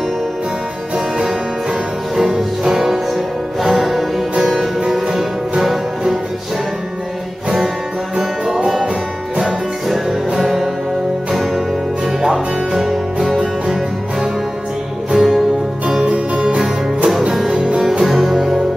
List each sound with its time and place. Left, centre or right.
0.9 s music: centre
9.4 s music: centre
12.2 s music: centre
15.1 s music: centre
16.0 s music: right
17.6 s music: right
18.0 s music: centre